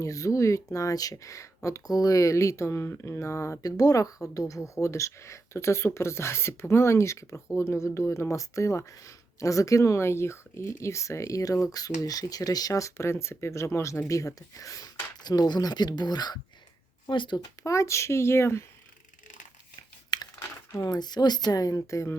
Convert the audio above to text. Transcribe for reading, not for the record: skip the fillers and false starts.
Тонізують, наче. От коли літом на підборах довго ходиш, то це супер засіб. Помила ніжки прохолодною водою, намастила, закинула їх і все, і релаксуєш. І через час, в принципі, вже можна бігати знову на підборах. Ось тут патчі є. Ось ця інтимна.